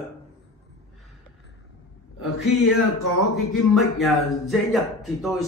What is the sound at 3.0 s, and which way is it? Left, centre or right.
Speech, left.